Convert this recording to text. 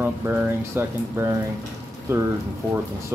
Front bearing, second bearing, third and fourth and so.